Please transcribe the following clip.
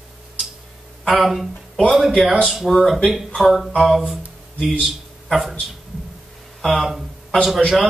Oil and gas were a big part of these efforts. Azerbaijan.